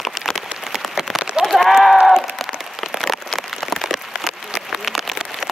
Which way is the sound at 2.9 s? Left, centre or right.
Centre.